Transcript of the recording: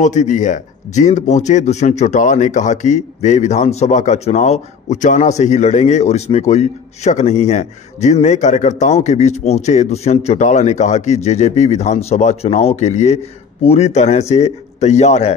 चुनौती दी है। जींद पहुंचे दुष्यंत चौटाला ने कहा कि वे विधानसभा का चुनाव उचाना से ही लड़ेंगे और इसमें कोई शक नहीं है। जींद में कार्यकर्ताओं के बीच पहुंचे दुष्यंत चौटाला ने कहा कि जेजेपी विधानसभा चुनाव के लिए पूरी तरह से तैयार है।